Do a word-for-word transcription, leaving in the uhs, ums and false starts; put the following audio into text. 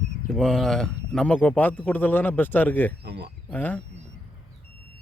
இப்போ நம்ம கொ- பார்த்து கொடுத்தது தானே பெஸ்ட்டாக இருக்குது. ஆமாம். ஆ.